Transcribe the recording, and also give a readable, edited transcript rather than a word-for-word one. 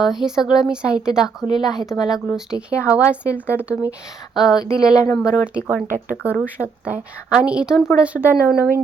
हे सगळं मी साहित्य दाखवलेलं आहे तुम्हाला. ग्लोस्टिक हे हवं असेल तर तुम्ही दिलेल्या नंबरवरती कॉन्टॅक्ट करू शकताय. आणि इथून पुढंसुद्धा नवनवीन.